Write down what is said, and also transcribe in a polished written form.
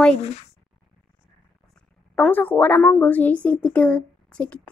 Heidi. Vamos a jugar a Among Us y ahí se te queda. Se quita.